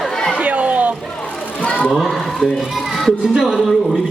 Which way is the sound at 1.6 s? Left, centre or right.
Left.